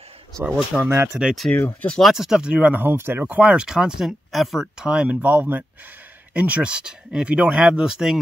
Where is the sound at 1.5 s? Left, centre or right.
Left.